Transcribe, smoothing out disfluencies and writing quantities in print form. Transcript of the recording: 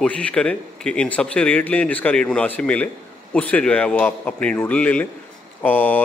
कोशिश करें कि इन सब से रेट लें, जिसका रेट मुनासिब मिले उससे जो है वो आप अपनी नूडल ले लें। और।